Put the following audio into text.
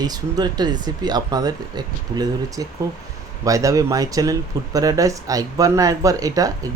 এই সুন্দর একটা রেসিপি আপনাদের একটু তুলে ধরেছি। খুব by the way my channel food paradise, একবার না একবার এটা।